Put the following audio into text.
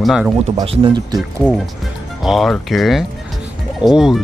이런 것도 맛있는 집도 있고, 아, 이렇게 어우.